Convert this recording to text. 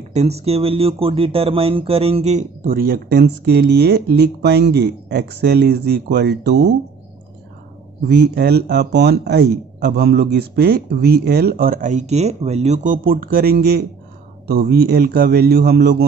Reactance के value को determine करेंगे तो रिएक्टेंस के लिए लिख पाएंगे XL is equal to VL upon I। अब हम लोग इस पे VL और I के वैल्यू को पुट करेंगे तो VL का वैल्यू हम लोगों।